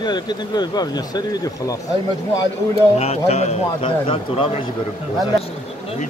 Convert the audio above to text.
هاي المجموعة الأولى وهي المجموعة الثانية. ثالث ورابع جبر. هلا.